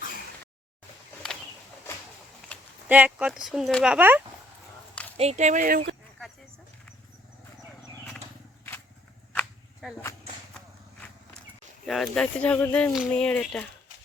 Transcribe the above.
দেখ কত সুন্দর বাবা। এইটা এবার এরকম কাছে এসো। চলো, জগদ্ধাত্রী ঠাকুরদের মেয়ের এটা।